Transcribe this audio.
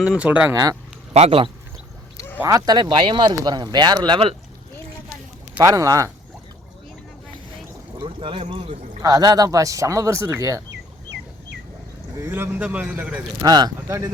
சொல்கிறாங்க. பார்க்கலாம். பார்த்தாலே பயமாக இருக்குது பாருங்கள், வேறு லெவல் பாருங்களா. அதான்ப்பா செம்ம பெருசு இருக்கு. இதுல இந்த மாதிரி கிடையாது. ஆ. அதாண்டி.